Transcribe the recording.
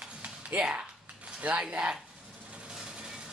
Yeah, you like that?